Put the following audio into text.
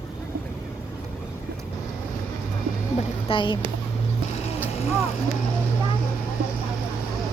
Balik tayo.